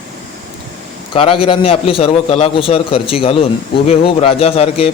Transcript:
कारागिरांनी आपली सर्व कलाकुसर खर्ची घालून हुबेहूब राजासारखे.